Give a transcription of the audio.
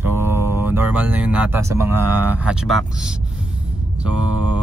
So normal na yun nata sa mga hatchbacks. So